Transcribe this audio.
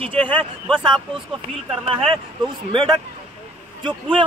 चीजें हैं, बस आपको उसको फील करना है। तो उस मेढक जो कुएं।